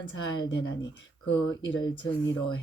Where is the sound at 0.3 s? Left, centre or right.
Left.